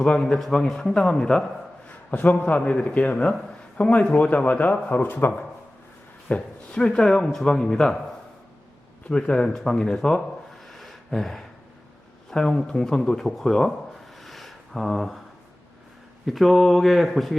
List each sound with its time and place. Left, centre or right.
0.2 s speech: centre
2.0 s a man's voice: left
6.2 s speech: centre
9.0 s speech: centre
10.7 s a sound: centre
12.3 s speech: centre
14.2 s a sound: centre
16.2 s speech: centre